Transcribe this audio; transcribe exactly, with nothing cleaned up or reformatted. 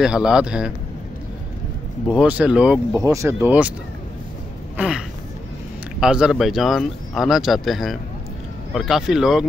हालात हैं। बहुत से लोग, बहुत से दोस्त आज़रबाईजान आना चाहते हैं और काफ़ी लोग।